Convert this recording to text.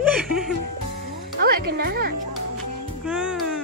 Awak kena.